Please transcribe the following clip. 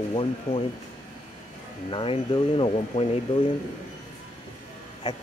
1.9 billion or 1.8 billion.